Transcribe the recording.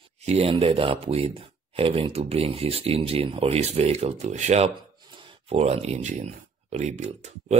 He ended up with having to bring his engine or his vehicle to a shop for an engine rebuild.